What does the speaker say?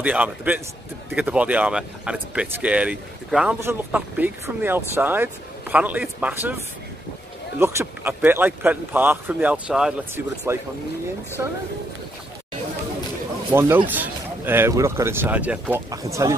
Body armour, the bit to get the body armour, and it's a bit scary. The ground doesn't look that big from the outside. Apparently it's massive. It looks a bit like Prenton Park from the outside. Let's see what it's like on the inside. One note, we're not got inside yet, but I can tell you